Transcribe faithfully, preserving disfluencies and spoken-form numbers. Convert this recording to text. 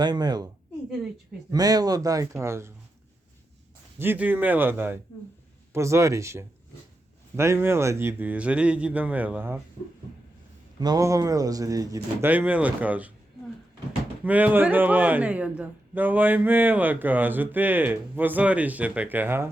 Дай мило. Йди не чіпись. Мило дай, кажу. Дідові мило дай. Позоріще. Дай мила дідові, жаліє діда мила, га? Нового мила жаліє діду. Дай мила, кажу. Мило давай. Перепадне. Давай мила, кажу, ти. Позоріще таке, га?